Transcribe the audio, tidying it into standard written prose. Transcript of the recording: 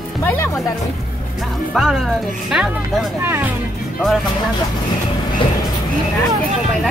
Bailamos, Darwin. Vámonos, Vámonos. Vámonos caminando. Gracias por bailar.